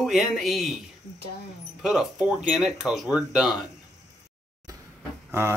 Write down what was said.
Done. Put a fork in it because we're done.